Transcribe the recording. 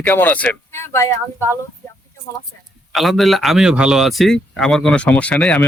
কেমন আছেন? হ্যাঁ ভাই, আমি ভালো আছি, আপনি কেমন আছেন? আলহামদুলিল্লাহ, আমিও ভালো আছি, আমার কোনো সমস্যা নেই। আমি।